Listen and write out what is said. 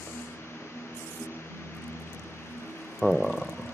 Huh.